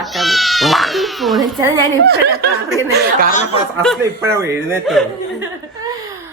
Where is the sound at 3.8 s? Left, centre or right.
Centre.